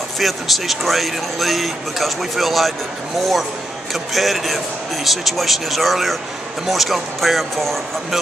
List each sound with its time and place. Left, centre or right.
0.2 s a man's voice: centre